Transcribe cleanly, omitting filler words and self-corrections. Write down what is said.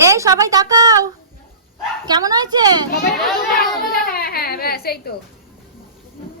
এই সবাই তাকাও, কেমন হয়েছে? হ্যাঁ হ্যাঁ, ব্যাস এই তো।